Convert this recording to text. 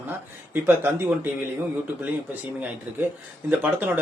இப்போ தந்தி ஒன் டிவிலையும் யூடியூப்லையும் இப்போ ஸ்ட்ரீமிங் ஆயிட்டு இருக்கு. இந்த படத்தினோட.